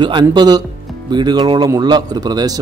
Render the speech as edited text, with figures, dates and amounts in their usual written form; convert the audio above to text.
ഒരു 50 വീടുകളോളമുള്ള ഒരു പ്രദേശം.